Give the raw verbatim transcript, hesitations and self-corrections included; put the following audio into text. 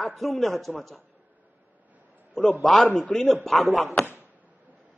બાથરૂમને હચમચાવ્યો. ઓલો બહાર નીકળીને ભાગવા ગયો.